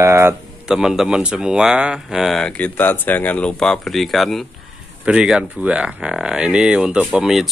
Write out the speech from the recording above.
Teman-teman semua, nah, kita jangan lupa berikan buah. Nah, ini untuk pemicu.